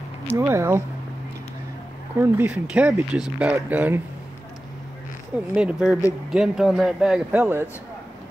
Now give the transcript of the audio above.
Well, corned beef and cabbage is about done. It made a very big dent on that bag of pellets.